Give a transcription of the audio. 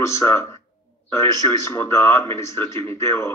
Virusa, rešili smo da administrativni deo.